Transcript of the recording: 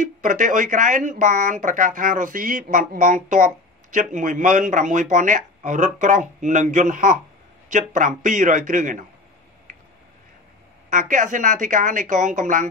ប្រទេសអ៊ុយក្រែនបានប្រកាសថារុស្ស៊ីបាត់បង់ទ័ពជិត 16,000 នាក់ រថក្រោះនិងយន្តហោះជិត700គ្រឿងឯណោះ។ អគ្គសេនាធិការនៃកងកម្លាំង